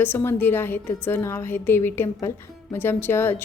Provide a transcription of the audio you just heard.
असं मंदिर आहे, त्याचं नाव आहे देवी टेम्पल. म्हणजे आमच्या.